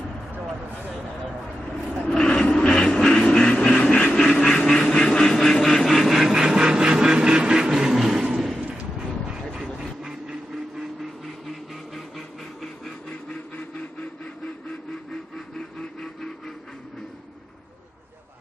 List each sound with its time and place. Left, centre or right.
2.0 s vehicle: left
4.3 s a sound: centre
7.9 s vehicle: centre
15.8 s vehicle: centre